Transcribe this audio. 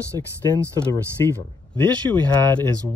Extends to the receiver. The issue we had is